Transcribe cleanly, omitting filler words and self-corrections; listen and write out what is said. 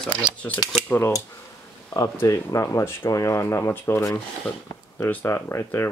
So I know it's just a quick little update, not much going on, not much building, but there's that right there.